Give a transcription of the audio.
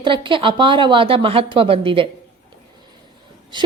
ಕ್ಷೇತ್ರಕ್ಕೆ ಅಪಾರವಾದ ಮಹತ್ವ ಬಂದಿದೆ.